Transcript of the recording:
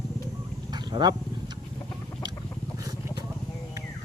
Sarap.